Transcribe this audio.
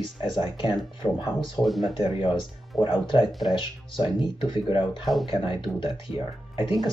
As I can from household materials or outright trash, so I need to figure out how can I do that here. I think a